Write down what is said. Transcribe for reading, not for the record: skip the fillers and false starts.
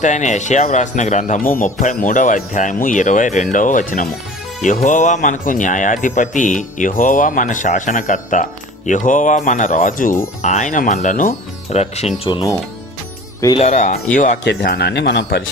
అయిన యెషయా వ్రాసిన గ్రంథము 33వ అధ్యాయము 22వ వచనము. యెహోవా మనకు న్యాయాధిపతి, యెహోవా మన శాసనకర్త, యెహోవా మన రాజు, ఆయన మనలను రక్షించును. ప్రియులారా, ఈ వాక్య ధ్యానాన్ని మనం